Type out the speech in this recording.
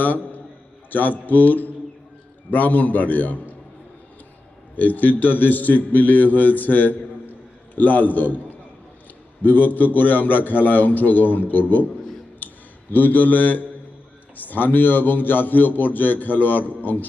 চাঁদপুর, ব্রাহ্মণবাড়িয়া, এই তিনটা ডিস্ট্রিক্ট মিলিয়ে হয়েছে লাল দল। বিভক্ত করে আমরা খেলায় অংশগ্রহণ করব। দুই দলে স্থানীয় এবং জাতীয় পর্যায়ে খেলোয়াড় অংশ।